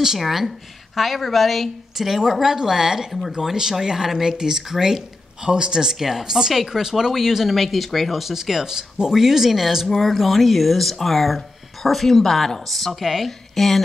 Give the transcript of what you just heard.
Sharon. Hi, everybody. Today we're at RedLead, and we're going to show you how to make these great hostess gifts. Okay, Chris, what are we using to make these great hostess gifts? What we're using is we're going to use our perfume bottles. Okay. And